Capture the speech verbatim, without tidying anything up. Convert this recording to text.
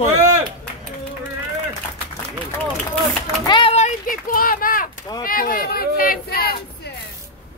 Evo im diploma! Evo im licence!